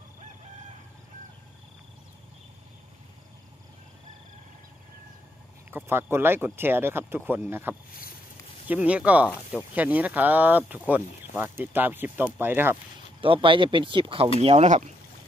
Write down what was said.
ก็ฝากกดไลค์กดแชร์ด้วยครับทุกคนนะครับ คลิปนี้ก็จบแค่นี้นะครับ ทุกคนฝากติดตามคลิปต่อไปนะครับ ต่อไปจะเป็นคลิปข้าวเหนียวนะครับ